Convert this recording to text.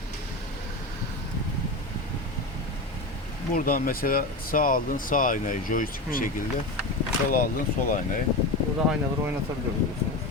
Buradan mesela sağ aldın sağ aynayı joystick bir şekilde. Sol aldın sol aynayı. Burada aynaları oynatabiliyoruz diyorsunuz.